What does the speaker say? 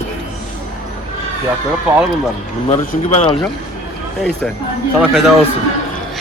Fiyatları pahalı bunların. Bunları çünkü ben alacağım. Neyse. Sana feda olsun.